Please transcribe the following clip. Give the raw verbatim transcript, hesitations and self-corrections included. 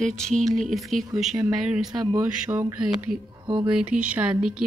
छीन ली इसकी खुशियाँ। मेहरुन्निसा बहुत शॉक्ड हो गई थी शादी की।